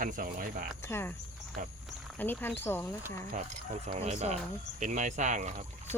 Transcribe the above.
1,200 บาท ค่ะ ครับ อันนี้1,200นะคะ ครับ1,200 บาท 1,200 เป็นไม้สร้างนะครับ